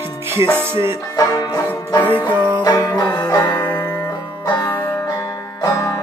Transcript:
Can kiss it, you can break all the rules.